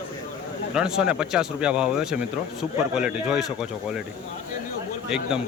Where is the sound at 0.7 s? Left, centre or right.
Centre.